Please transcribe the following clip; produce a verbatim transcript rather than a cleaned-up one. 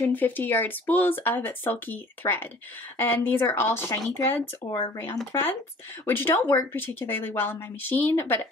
fifty yard spools of silky thread. And these are all shiny threads or rayon threads, which don't work particularly well in my machine, but